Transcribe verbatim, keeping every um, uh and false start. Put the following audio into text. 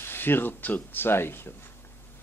Vierte Zeichen.